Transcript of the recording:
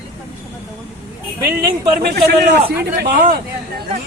Building permission ಅಲ್ಲ, ಮಹಾ.